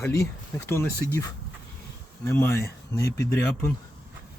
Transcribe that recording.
Взагалі ніхто не сидів. Немає ні підряпин.